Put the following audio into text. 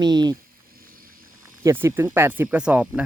มี 70-80 กระสอบนะ